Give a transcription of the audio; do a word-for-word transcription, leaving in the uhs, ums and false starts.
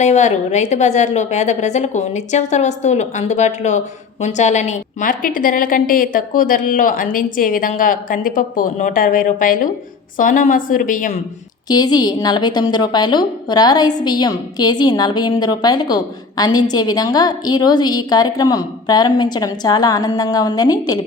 వారు రైతు బజార్లో పేద ప్రజలకు నిత్యావసర వస్తువులు అందుబాటులో ఉంచాలని, మార్కెట్ ధరల కంటే తక్కువ ధరల్లో అందించే విధంగా కందిపప్పు నూట అరవై రూపాయలు, సోనా మసూరి బియ్యం కేజీ నలభై తొమ్మిది రూపాయలు, రా రైస్ బియ్యం కేజీ నలభై ఎనిమిది రూపాయలకు అందించే విధంగా ఈరోజు ఈ కార్యక్రమం ప్రారంభించడం చాలా ఆనందంగా ఉందని తెలిపారు.